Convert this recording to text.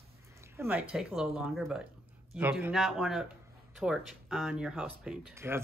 It might take a little longer, but you do not want a torch on your house paint.